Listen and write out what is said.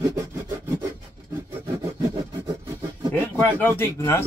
Didn't quite go deep enough,